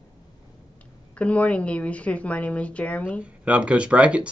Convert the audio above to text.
Good morning, Avery's Creek. My name is Jeremy. And I'm Coach Brackett.